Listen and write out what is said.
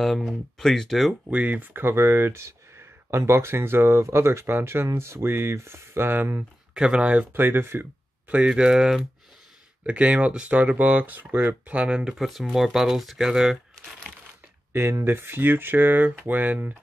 Please do. We've covered unboxings of other expansions. We've Kevin and I have played a game out the starter box. We're planning to put some more battles together in the future when